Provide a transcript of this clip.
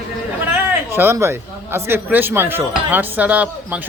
সাধারণ ভাই, আজকে ফ্রেশ মাংস, হাড় ছাড়া মাংস।